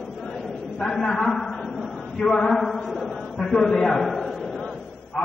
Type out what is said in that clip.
तन्नः शिवः प्रचोदयात्।